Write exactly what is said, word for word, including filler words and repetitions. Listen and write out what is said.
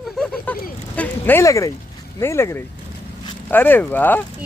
नहीं लग रही, नहीं लग रही। अरे वाह।